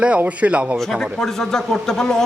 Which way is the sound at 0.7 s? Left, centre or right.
Centre.